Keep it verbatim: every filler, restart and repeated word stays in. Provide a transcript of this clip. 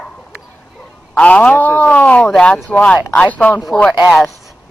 Oh, that's why. iPhone four S.